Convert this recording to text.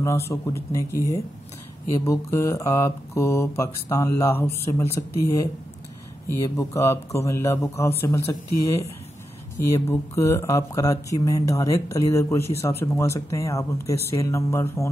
1500 कुछ इतने की है। ये बुक आपको पाकिस्तान ला हाउस से मिल सकती है। ये बुक आपको मिल्ला बुक हाउस से मिल सकती है। ये बुक आप कराची में डायरेक्ट अली हैदर कुरैशी साहब से मंगवा सकते हैं। आप उनके cell number, phone.